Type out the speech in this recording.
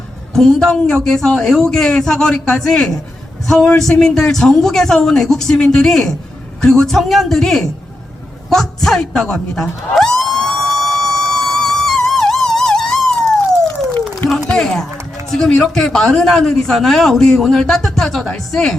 공덕역에서 애오개 사거리까지 서울 시민들, 전국에서 온 애국 시민들이 그리고 청년들이 꽉 차 있다고 합니다. 그런데 지금 이렇게 마른 하늘이잖아요. 우리 오늘 따뜻하죠, 날씨?